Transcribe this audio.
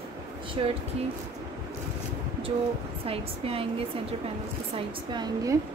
Shirt की जो sides पे आएंगे, सेंटर पैनल्स के साइड्स पे आएंगे।